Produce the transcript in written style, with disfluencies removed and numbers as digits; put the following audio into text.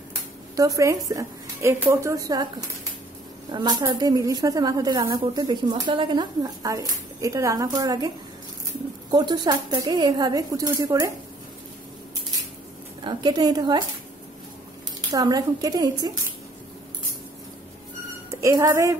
তো ফ্রেন্ডস, এই কচুর শাক মাথা দিয়ে, ইলিশ মাছের মাথা দিয়ে রান্না করতে বেশি মশলা লাগে না। আর এটা রান্না করার আগে কচুর শাকটাকে এভাবে কুচি কুচি করে কেটে নিতে হয়। তো আমরা এখন কেটে নিচ্ছি। তো এভাবে।